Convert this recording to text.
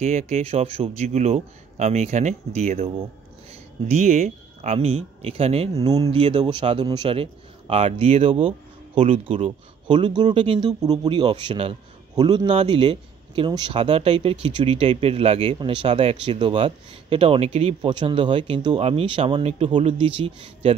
একে একে সব সবজিগুলো আমি এখানে দিয়ে দেবো। দিয়ে আমি এখানে নুন দিয়ে দেবো স্বাদ অনুসারে, আর দিয়ে দেবো হলুদ গুঁড়ো। হলুদ গুঁড়োটা কিন্তু পুরোপুরি অপশনাল। হলুদ না দিলে কীরকম সাদা টাইপের খিচুড়ি টাইপের লাগে, মানে সাদা এক সেদ্ধ ভাত, এটা অনেকেরই পছন্দ হয়, কিন্তু আমি সামান্য একটু হলুদ দিয়েছি যাতে।